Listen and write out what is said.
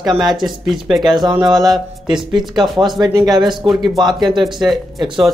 का मैच इस पिच पे कैसा होने वाला है। तो इस पिच का फर्स्ट बैटिंग का एवरेज स्कोर की बात करें तो 100।